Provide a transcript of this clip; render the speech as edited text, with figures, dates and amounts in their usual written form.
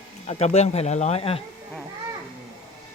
อ่ะกระเบื้องแผ่นละ100อ่ะ ค่ะ